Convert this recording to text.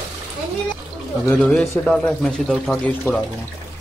अगर जो ये इसे डाल रहा है, मैं सीधा उठा के इसको डालूंगा।